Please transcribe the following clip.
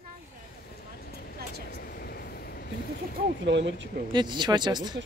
Păi poți să o cauți una mai măricică. Uite ce face asta.